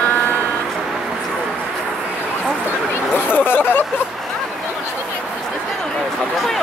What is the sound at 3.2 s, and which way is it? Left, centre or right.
Speech, left.